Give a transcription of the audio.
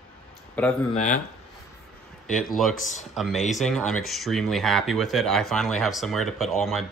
But other than that, it looks amazing. I'm extremely happy with it. I finally have somewhere to put all my